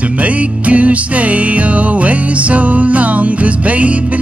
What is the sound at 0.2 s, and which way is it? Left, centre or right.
Music, right.